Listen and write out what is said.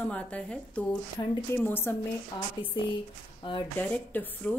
आता है तो ठंड के मौसम में आप इसे डायरेक्ट